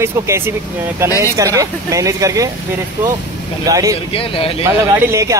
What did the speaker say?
इसको कैसे भी कन्वेंस करके मैनेज करके फिर इसको गाड़ी मतलब गाड़ी लेके।